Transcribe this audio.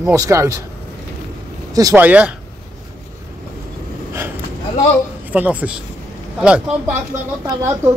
Morse code. This way, yeah? Hello? Front office. Hello. Come back, you are not allowed to.